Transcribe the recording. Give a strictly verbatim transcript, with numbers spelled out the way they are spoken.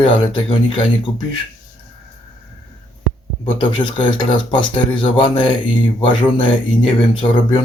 Ale tego nika nie kupisz. Bo to wszystko jest teraz pasteryzowane i ważone i nie wiem co robione.